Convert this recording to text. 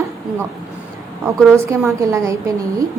ఇంకో ఒక రోజుకే మాకు ఇలాగ అయిపోయినాయి.